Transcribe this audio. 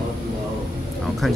好，看。